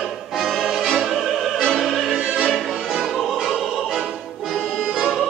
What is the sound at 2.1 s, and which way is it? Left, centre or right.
Music, right.